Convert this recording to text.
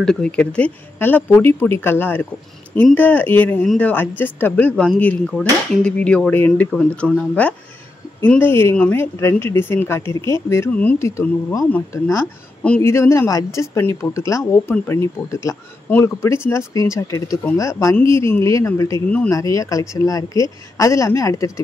கோல்டுக்கு வைக்கிறது நல்லா பொடி பொடி கல்லாக இருக்கும். இந்த அட்ஜஸ்டபிள் வங்கி ரிங்கோட இந்த வீடியோவோட எண்டுக்கு வந்துட்டோம் நம்ம. இந்த இயரிங்குமே ரெண்டு டிசைன் காட்டியிருக்கேன். வெறும் 190 ரூபா மட்டும்தான். இது வந்து நம்ம அட்ஜஸ்ட் பண்ணி போட்டுக்கலாம், ஓப்பன் பண்ணி போட்டுக்கலாம். உங்களுக்கு பிடிச்சிருந்தா ஸ்க்ரீன்ஷாட் எடுத்துக்கோங்க. வங்கி ரிங்லேயே நம்மள்ட்ட இன்னும் நிறைய கலெக்ஷன்லாம் இருக்குது. அது எல்லாமே அடுத்தடுத்து.